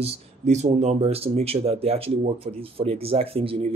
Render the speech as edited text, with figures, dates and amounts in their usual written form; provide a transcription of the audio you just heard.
little numbers to make sure that they actually work for the exact things you need.